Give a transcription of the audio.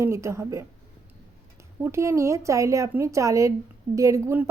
নিতে হবে। উঠিয়ে নিয়ে চাইলে আপনি চালের 1.5 গুণ।